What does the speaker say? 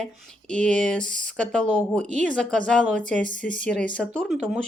з каталогу і заказала оцей сірий Сатурн, тому